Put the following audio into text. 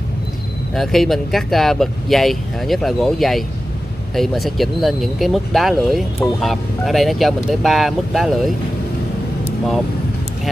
Khi mình cắt bực dày, nhất là gỗ dày, thì mình sẽ chỉnh lên những cái mức đá lưỡi phù hợp. Ở đây nó cho mình tới 3 mức đá lưỡi, 1,